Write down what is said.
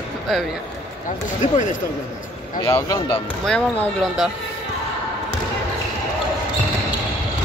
Pewnie. Ty powinieneś to oglądać. Ja oglądam. Moja mama ogląda.